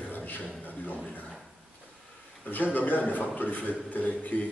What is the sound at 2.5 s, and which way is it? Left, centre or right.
A man's voice, left.